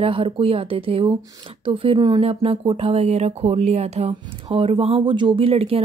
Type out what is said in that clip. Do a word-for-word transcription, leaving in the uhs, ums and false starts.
हर कोई आते थे वो। तो फिर उन्होंने अपना कोठा वगैरह खोल लिया था और वहाँ वो जो भी लड़कियाँ।